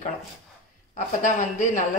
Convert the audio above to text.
அப்போ தான் வந்து நல்லா.